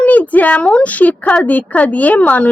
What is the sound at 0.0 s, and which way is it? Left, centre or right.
A woman's voice, left.